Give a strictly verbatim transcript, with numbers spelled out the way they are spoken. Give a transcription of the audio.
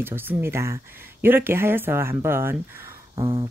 좋습니다. 이렇게 하여서 한번 어,